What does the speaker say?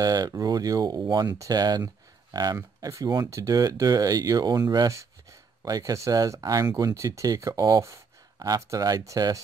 Rodeo 110. If you want to do it, do it at your own risk. Like I said, I'm going to take it off after I test.